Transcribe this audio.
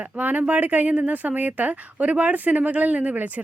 വാനമ്പാടി കഴിഞ്ഞ് നിന്ന സമയത്ത് ഒരുപാട് സിനിമകളിൽ നിന്ന് വിളിച്ചിരുന്നു.